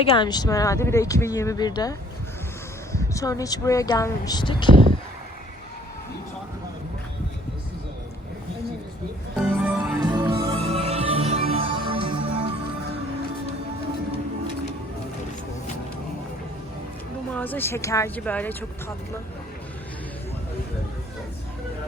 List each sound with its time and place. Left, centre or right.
0.0 s speech: centre
9.6 s music: centre
10.0 s music: centre
17.3 s speech: centre